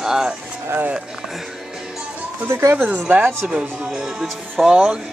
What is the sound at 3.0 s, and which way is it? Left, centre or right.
Speech, right.